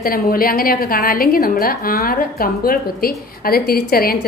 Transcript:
മൂല അങ്ങനെയൊക്കെ കാണാം. അല്ലെങ്കിൽ നമ്മൾ 6 കമ്പുകൾ കുത്തി അത് തിരിച്ചറിയാൻ.